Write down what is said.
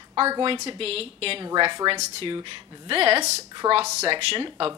are going to be in reference to this cross-section of